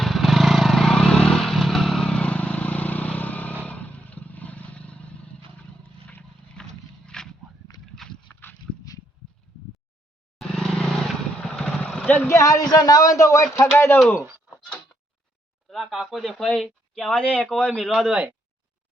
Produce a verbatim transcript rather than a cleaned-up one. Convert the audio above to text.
જગ્યા હારી છે, ના હોય તો ઓય ઠગાઈ દઉં. પેલા કાકો દેખોય કેવા દે, એક હોય મિલવા દો.